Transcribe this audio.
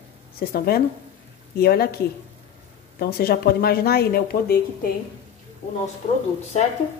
Vocês estão vendo? E olha aqui. Então, você já pode imaginar aí, né, o poder que tem o nosso produto, certo?